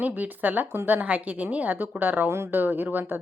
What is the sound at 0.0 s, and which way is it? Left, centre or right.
A woman's voice, right.